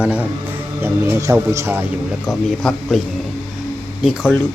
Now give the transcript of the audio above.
นะครับ ยังมีให้เช่าบูชาอยู่ แล้วก็มีพระกริ่ง นี่เขา